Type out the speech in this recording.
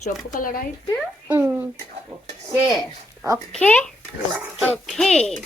ചുവപ്പ് കളറായിട്ട്. Okay. Okay okay.